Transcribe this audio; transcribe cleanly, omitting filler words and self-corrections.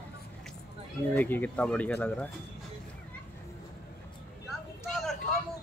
ये देखिए कितना बढ़िया लग रहा है।